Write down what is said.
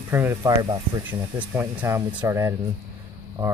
Primitive fire by friction. At this point in time, we'd start adding our